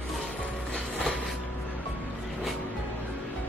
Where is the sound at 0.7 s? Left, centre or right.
Left.